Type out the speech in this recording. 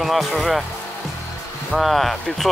У нас уже на 500.